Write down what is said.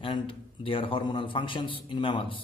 and their hormonal functions in mammals.